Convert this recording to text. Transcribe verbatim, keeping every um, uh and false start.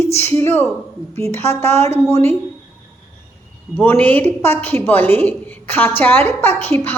ছিল বিধাতার মনে? বনের পাখি বলে, খাঁচার পাখি।